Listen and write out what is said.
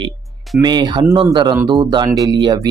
May 11ರಂದು ದಾಂಡೇಲಿಯ.